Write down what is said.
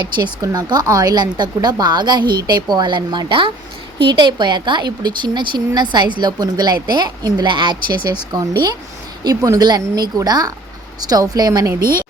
Add చేసుకున్నాక oil అంతా కూడా బాగా హీట్ అయిపోవాలన్నమాట. హీట్ అయిపోయాక ఇప్పుడు చిన్న చిన్న సైజులో పునుగులు అయితే ఇందులో యాడ్ చేసేసుకోండి. ఈ పునుగులన్నీ కూడా స్టవ్ ఫ్లేమ్ అనేది